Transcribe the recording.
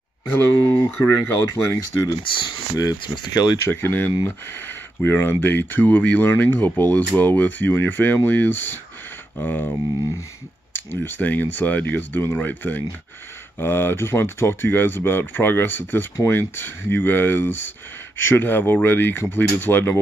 Hello, career and college planning students. It's Mr. Kelly checking in. We are on day 2 of e-learning. Hope all is well with you and your families. You're staying inside. You guys are doing the right thing. Just wanted to talk to you guys about progress at this point. You guys should have already completed slide number